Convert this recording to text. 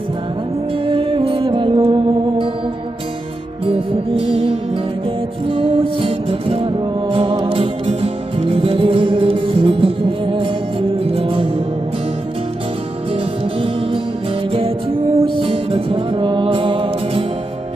사랑을 해봐요. 예수님 내게 주신 것처럼 그대를 축복해드려요. 예수님 내게 주신 것처럼.